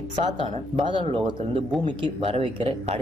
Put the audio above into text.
சாத்தான பாதாள லோகத்திலிருந்து பூமிக்கு வர வைக்கிற.